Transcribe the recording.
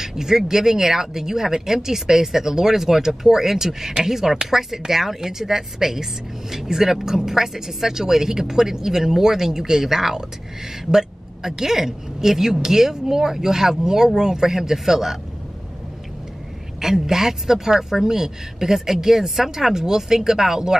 If you're giving it out, then you have an empty space that the Lord is going to pour into, and he's going to press it down into that space. He's going to compress it to such a way that he can put in even more than you gave out. But again, if you give more, you'll have more room for him to fill up. And that's the part for me, because again, sometimes we'll think about, Lord,